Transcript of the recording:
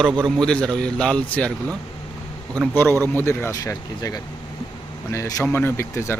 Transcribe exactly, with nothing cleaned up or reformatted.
বড় বড় মুদির যারা, ওই লাল চেয়ারগুলো, ওখানে বড় বড় মুদির আসে আর কি জায়গায়, মানে সম্মানীয় ব্যক্তি যারা।